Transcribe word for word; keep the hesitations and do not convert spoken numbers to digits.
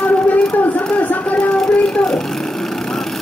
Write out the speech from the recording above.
Operator, saka, saka na operator.